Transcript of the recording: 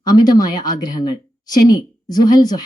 അമിതമായ ആഗ്രഹങ്ങൾ. ശനി സുഹൽ.